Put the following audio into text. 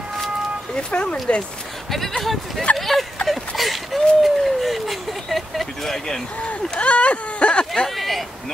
Are you filming this? I don't know how to do it. Should we do that again? Filming it?